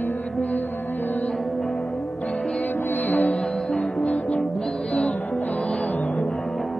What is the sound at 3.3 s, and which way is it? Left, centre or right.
Music, centre.